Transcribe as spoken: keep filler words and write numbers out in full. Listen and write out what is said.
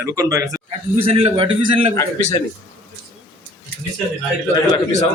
রুকন ভাই কাছে। একটু পিছনে লাগবো, একটু পিছনে লাগবো। আগে পিছাই নি। একটু পিছাও।